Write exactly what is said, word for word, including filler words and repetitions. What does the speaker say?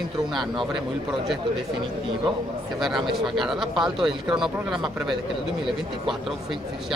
Entro un anno avremo il progetto definitivo che verrà messo a gara d'appalto e il cronoprogramma prevede che nel duemilaventiquattro sia